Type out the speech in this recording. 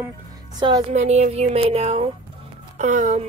So as many of you may know,